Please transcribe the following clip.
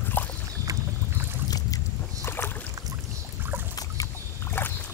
(no speech)